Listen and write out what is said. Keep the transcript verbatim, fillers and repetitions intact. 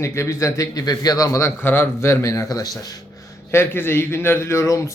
Kesinlikle bizden teklif ve fiyat almadan karar vermeyin arkadaşlar. Herkese iyi günler diliyorum.